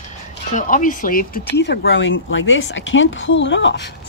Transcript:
So obviously, if the teeth are growing like this, I can't pull it off.